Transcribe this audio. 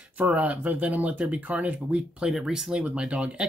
for Venom Let There Be Carnage, but we played it recently with my dog